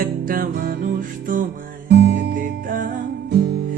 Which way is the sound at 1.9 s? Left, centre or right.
Right.